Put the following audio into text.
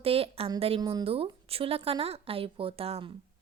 అందరి ముందు చులకన అయిపోతాం.